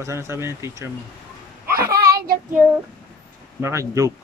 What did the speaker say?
Ano sabi ng teacher mo? Joke you. Bakit joke?